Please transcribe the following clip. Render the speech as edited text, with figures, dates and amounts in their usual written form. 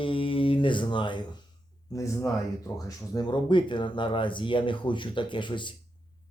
Не знаю. Не знаю трохи, що з ним робити наразі. Я не хочу таке щось.